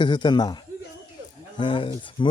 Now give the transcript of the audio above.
কিছুতে না।